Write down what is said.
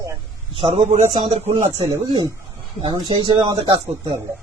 সর্বোপরি হচ্ছে আমাদের খুলনার ছেলে, বুঝলি? এখন সেই হিসেবে আমাদের কাজ করতে হবে।